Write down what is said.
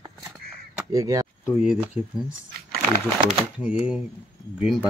ये गया। तो ये देखिए फ्रेंड्स, ये जो प्रोडक्ट है ये ग्रीन।